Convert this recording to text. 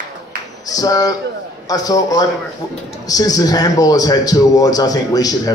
So I thought, since the handballers had two awards, I think we should have.